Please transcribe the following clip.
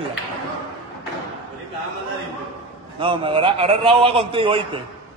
No, ahora Raúl va contigo, ¿oíste?